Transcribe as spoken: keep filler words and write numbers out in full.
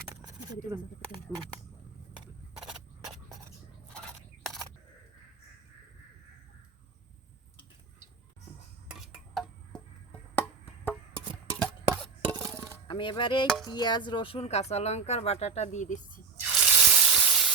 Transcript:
আমি এবারে এই পেঁয়াজ, রসুন, কাঁচা লঙ্কার বাটাটা দিয়ে দিচ্ছি।